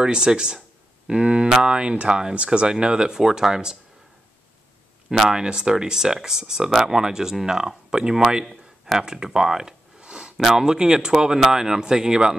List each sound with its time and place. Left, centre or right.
0.0 s speech: centre
5.2 s speech: right
9.9 s a sound: right
10.3 s speech: centre